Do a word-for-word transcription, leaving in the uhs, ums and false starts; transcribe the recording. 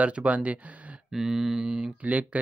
Search باندې کلیک.